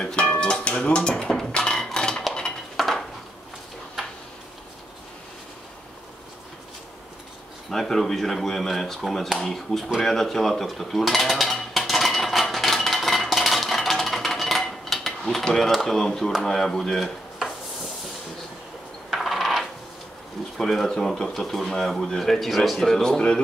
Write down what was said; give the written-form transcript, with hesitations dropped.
Tretieho zo stredu. Najprv vyžrebujeme spomedzi nich usporiadateľa tohto turnaja. Usporiadateľom tohto turnaja bude tretí zo stredu.